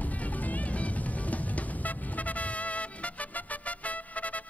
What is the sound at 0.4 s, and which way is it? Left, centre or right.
Music, left.